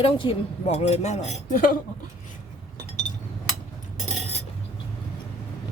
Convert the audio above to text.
ไม่ต้องชิมบอกเลยไม่อร่อย